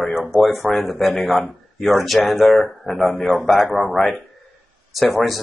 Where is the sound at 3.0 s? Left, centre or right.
Left.